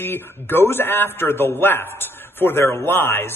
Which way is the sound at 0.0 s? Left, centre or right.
Left.